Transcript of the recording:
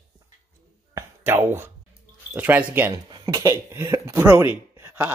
No. Let's try this again. Okay. Brody. Hi.